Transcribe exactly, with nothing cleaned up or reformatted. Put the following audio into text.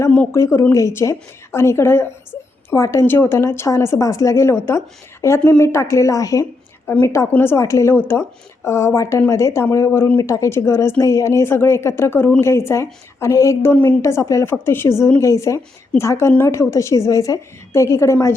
मोकळी करून घ्यायची आहे. आणि इकडं वाटण जे होतं ना छान असं भाजलं गेलं होतं. यात मी मीठ टाकलेलं आहे, मीठ टाकूनच वाटलेलं होतं वाटणमध्ये, त्यामुळे वरून मीठ टाकायची गरज नाही आहे. आणि हे सगळं एकत्र करून घ्यायचं आहे आणि एक दोन मिनटंच आपल्याला फक्त शिजवून घ्यायचं आहे, झाकण न ठेवता शिजवायचं आहे. तर एकीकडे माझी.